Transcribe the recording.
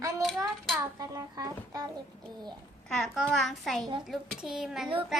อันนี้ก็ต่อกันนะคะตอนเรียบ ค่ะแล้วก็วางใส่รูปที่มันรูป